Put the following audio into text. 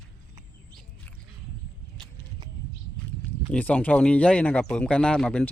นี่สองเท่านี้ใหญ่นะครับเพิ่มขนาดมาเป็น